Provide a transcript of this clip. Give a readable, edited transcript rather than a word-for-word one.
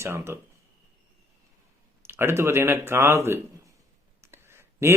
சார்ந்தது. அடுத்து பார்த்தீங்கன்னா காது. நீர்.